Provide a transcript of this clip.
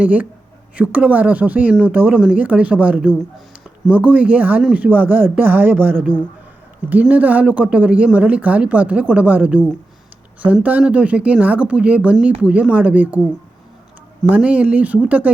ಮನೆಗೆ ಶುಕ್ರವಾರ ಸೊಸೆಯನ್ನು ತವರ ಮನೆಗೆ ಕಳಿಸಬಾರದು. ಮಗುವಿಗೆ ಹಾಲುಣಿಸುವಾಗ ಅಡ್ಡ ಹಾಯಬಾರದು. ಗಿಣ್ಣದ ಹಾಲು ಕೊಟ್ಟವರಿಗೆ ಮರಳಿ ಖಾಲಿ ಪಾತ್ರೆ ಕೊಡಬಾರದು. ಸಂತಾನ ದೋಷಕ್ಕೆ ನಾಗಪೂಜೆ, ಬನ್ನಿ ಪೂಜೆ ಮಾಡಬೇಕು. ಮನೆಯಲ್ಲಿ ಸೂತಕ.